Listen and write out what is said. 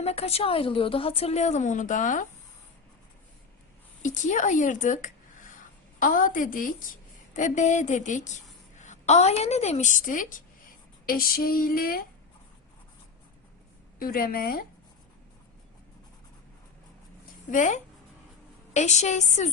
Kaça ayrılıyordu? Hatırlayalım onu da. İkiye ayırdık. A dedik ve B dedik. A'ya ne demiştik? Eşeyli üreme ve eşeysiz.